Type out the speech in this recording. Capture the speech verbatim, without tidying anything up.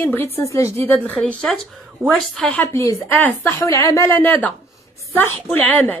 بغيت سلسلة جديدة د الخريشات، واش صحيحه please؟ آه، الصح والعمل ندى، الصح والعمل.